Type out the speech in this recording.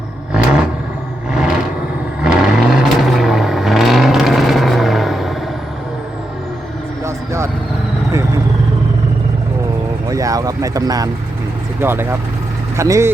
สุดยอดสุดยอด โอ้หัวยาวครับในตำนานสุดยอดเลยครับ คันนี้